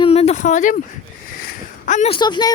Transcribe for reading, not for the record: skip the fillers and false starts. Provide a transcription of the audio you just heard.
Ми доходимо. А наступний.